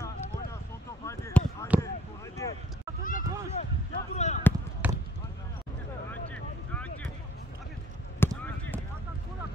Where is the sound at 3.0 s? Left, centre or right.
Left.